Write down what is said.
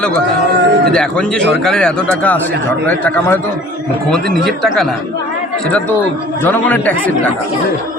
ভালো কথা, কিন্তু এখন যে সরকারের এত টাকা আসছে, সরকারের টাকা মানে তো মুখ্যমন্ত্রীর নিজের টাকা না, সেটা তো জনগণের ট্যাক্সের টাকা।